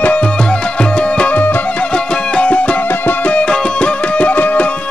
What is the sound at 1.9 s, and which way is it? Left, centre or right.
Music, left.